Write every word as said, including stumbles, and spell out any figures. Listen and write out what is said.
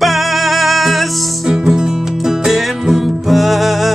Paz, en paz.